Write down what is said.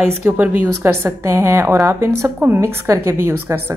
Eyes के ऊपर भी यूज़ कर सकते हैं और आप इन सबको मिक्स करके भी यूज़ कर सकते।